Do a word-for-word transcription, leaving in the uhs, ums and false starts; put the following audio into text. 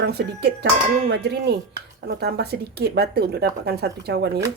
Kurang sedikit cawan anu margarin ni. Anu tambah sedikit butter untuk dapatkan satu cawan ya.